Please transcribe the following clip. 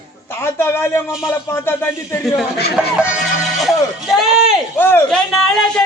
தாத்தா வேலையை உங்க அம்மால பார்த்தா தாண்டி தெரியும். டேய், என் அழகை.